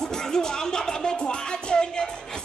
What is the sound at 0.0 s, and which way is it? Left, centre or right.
Music, centre.